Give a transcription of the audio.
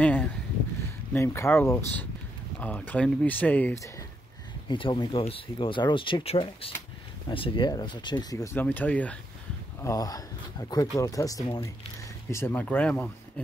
Man named Carlos claimed to be saved. He told me, he goes, are those Chick tracts? I said, yeah, those are chicks. He goes, let me tell you a quick little testimony. He said, my grandma in